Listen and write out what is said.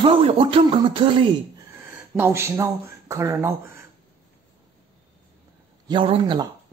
Varivarawui otram khangathali naoshinao, khararnao, yaron ngalā.